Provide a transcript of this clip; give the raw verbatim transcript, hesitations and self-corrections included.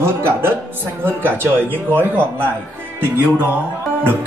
Hơn cả đất, xanh hơn cả trời, nhưng gói gọn lại tình yêu đó được.